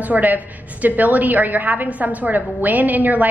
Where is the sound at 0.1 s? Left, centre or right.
Right.